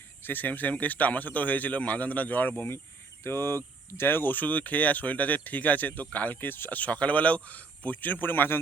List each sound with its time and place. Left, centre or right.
0.3 s speech: left